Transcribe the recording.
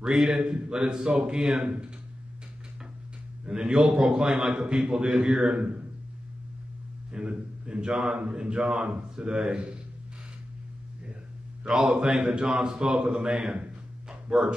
Read it, let it soak in, and then you'll proclaim like the people did here in John today. Yeah. That all the things that John spoke of the man were